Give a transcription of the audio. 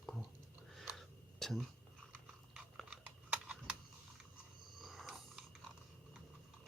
아무튼.